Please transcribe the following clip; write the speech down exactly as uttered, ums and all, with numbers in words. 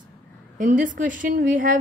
In this question we have